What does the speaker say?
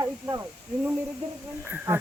ఇట్లా నువ్వు మీరిద్దరు.